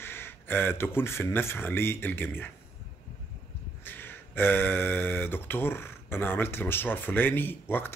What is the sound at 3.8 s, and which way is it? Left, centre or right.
Speech, left.